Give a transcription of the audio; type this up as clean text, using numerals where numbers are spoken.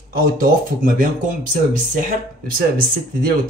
أو التوافق ما بينكم بسبب السحر، بسبب الست دي.